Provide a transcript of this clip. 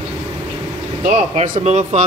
Ito, para sa mga